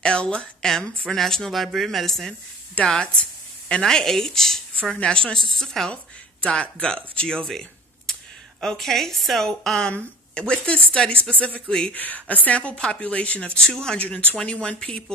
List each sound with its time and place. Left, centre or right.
0.0 s speech: left; by 2.3 s centre
2.9 s speech: centre
5.4 s speech: centre
6.4 s a woman's voice: left
11.6 s speech: centre
11.9 s speech: left; by 14.0 s centre
14.0 s speech: left